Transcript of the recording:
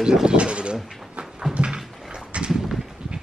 Is it just over there?